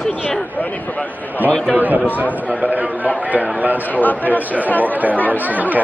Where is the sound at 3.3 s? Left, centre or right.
Right.